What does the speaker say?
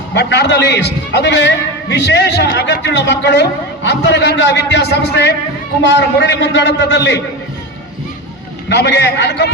But not the least, ಅದುವೇ ವಿಶೇಷ ಅಗತ್ಯವುಳ್ಳ ಮಕ್ಕಳು, ಅಂತರಗಂಗಾ ವಿದ್ಯಾಸಂಸ್ಥೆ, ಕುಮಾರ್ ಮುರಳಿ ಮುಂದಾಳತ್ವದಲ್ಲಿ ನಮಗೆ.